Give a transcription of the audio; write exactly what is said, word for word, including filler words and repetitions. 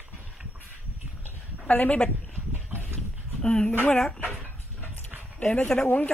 Ba lấy mấy bịch. Ừ, đúng rồi đó. Để nó cho nó uống cho.